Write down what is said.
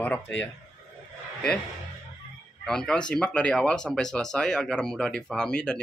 Horok ya. Oke. Kawan-kawan simak dari awal sampai selesai agar mudah difahami dan